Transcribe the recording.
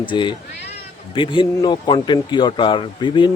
যে বিভিন্ন content creator বিভিন্ন।